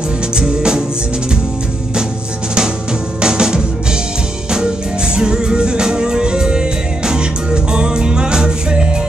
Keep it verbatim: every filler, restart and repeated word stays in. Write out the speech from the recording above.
Disease. Through the rain on my face.